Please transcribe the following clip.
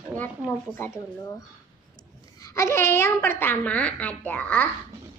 Ini aku mau buka dulu. Oke, yang pertama ada.